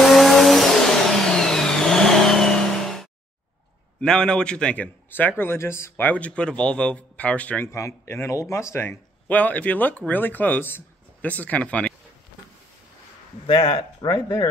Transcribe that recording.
Now I know what you're thinking. Sacrilegious, why would you put a Volvo power steering pump in an old Mustang? Well, if you look really close, this is kind of funny. That right there.